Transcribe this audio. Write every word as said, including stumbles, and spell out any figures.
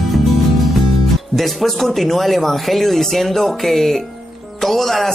Después continúa el Evangelio diciendo que toda la